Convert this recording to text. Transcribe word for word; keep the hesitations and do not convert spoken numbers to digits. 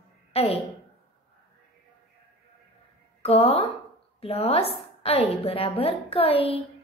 ઐ. ક પ્લસ ઐ બરાબર કઈ.